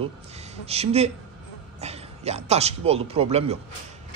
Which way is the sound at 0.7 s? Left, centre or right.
Centre.